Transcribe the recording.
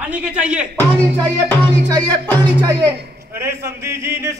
पानी के चाहिए? पानी चाहिए, पानी चाहिए, पानी चाहिए। अरे समधी जी ने।